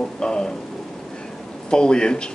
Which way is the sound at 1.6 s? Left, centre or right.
Left.